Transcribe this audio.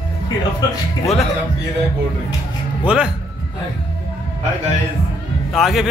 बोले। हम पी रहे हैं कोल्ड ड्रिंक। बोले। Hi guys. तो आगे फिर।